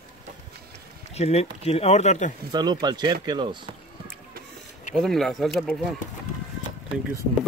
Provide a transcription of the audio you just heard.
Chile, chile, ahorita, ahorita. Un saludo para el Cherquelos. Pásame la salsa, por favor. Thank you so much.